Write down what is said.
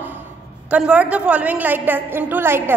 Convert the following like into like.